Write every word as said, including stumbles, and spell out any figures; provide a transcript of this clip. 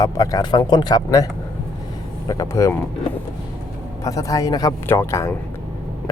ปรับอากาศฝั่งคนขับนะ แล้วก็เพิ่ม ภาษาไทยนะครับ จอกลาง